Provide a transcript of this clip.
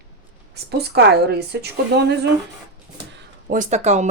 Спускаю рисочку донизу. Ось така у